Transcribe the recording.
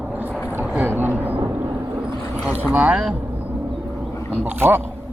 โอเค มันก็สบาย มันบ่เคาะ